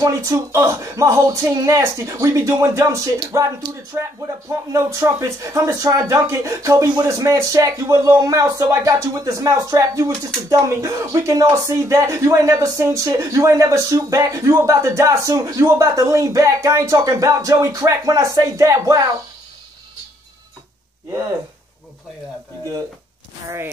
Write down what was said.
22, my whole team nasty. We be doing dumb shit, riding through the trap with a pump, no trumpets. I'm just trying to dunk it. Kobe with his man Shaq, you a little mouse, so I got you with this mouse trap. You was just a dummy. We can all see that. You ain't never seen shit. You ain't never shoot back. You about to die soon. You about to lean back. I ain't talking about Joey Crack when I say that. Wow. Yeah. We'll play that back. You good. All right.